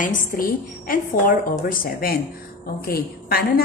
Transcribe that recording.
Times 3 and 4 over 7. Okay, paano